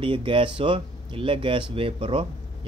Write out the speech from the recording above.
கேஸோ இல்லை கேஸ் வேப்பரோ.